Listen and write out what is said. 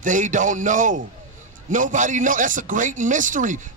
They don't know. Nobody knows. That's a great mystery.